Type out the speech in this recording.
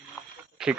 Thik.